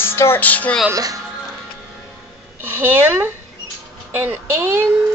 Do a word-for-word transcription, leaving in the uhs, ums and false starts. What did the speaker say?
Starts from him and ends.